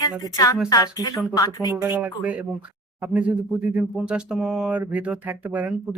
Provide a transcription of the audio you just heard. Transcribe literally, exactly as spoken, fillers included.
আপনাদের প্রথমে সাবস্ক্রিপশন করতে পনেরো টাকা লাগবে এবং আপনি যদি প্রতিদিন পঞ্চাশতম ভেতর থাকতে পারেন।